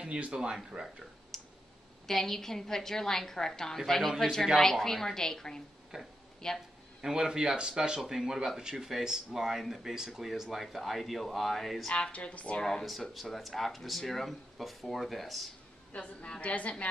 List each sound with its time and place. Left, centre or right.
0.3 s speech: right
1.3 s clicking: centre
2.0 s a woman's voice: centre
5.9 s speech: centre
6.4 s a woman's voice: centre
7.0 s speech: centre
8.0 s speech: centre
11.9 s speech: left
13.1 s speech: centre
16.0 s a woman's voice: centre
16.3 s speech: left